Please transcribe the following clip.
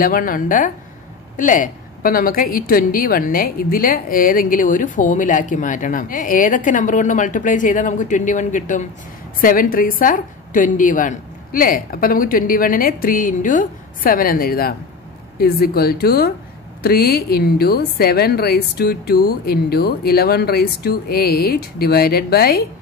11 ഉണ്ട് അല്ലേ? അപ്പൊ നമുക്ക് ഈ 21-നെ ഇതിലെ ഏതെങ്കിലും ഒരു ഫോമിലാക്കി മാറ്റണം. ഏതൊക്കെ നമ്പർ കൊണ്ട് മൾട്ടിപ്ലൈ ചെയ്താൽ നമുക്ക് 21 കിട്ടും? 7 3s are 21 അല്ലേ? അപ്പൊ നമുക്ക് 21-നെ 3 ഇൻറ്റു 7 എന്ന് എഴുതാം. Is equal to 3 into 7 raise to 2 into 11 raise to 8 divided by.